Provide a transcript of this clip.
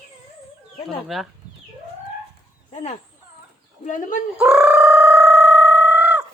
Sana? Tunog na? Sana? Wala naman.